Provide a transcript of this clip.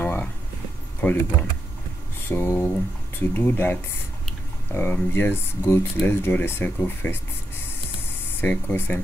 Our polygon. So to do that, just go to, let's draw the circle first. Circle center.